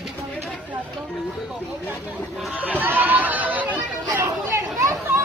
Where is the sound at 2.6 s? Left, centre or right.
Right.